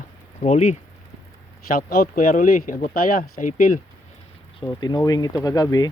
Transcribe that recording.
Rolly. Shout out Kuya Rolly Agutaya sa Ipil. So tinuwing ito kagabi.